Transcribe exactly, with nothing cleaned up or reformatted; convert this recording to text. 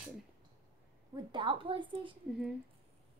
Without PlayStation? Mm-hmm.